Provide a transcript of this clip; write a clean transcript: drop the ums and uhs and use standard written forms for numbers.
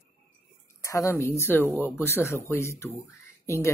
他的名字我不是很会读，应该。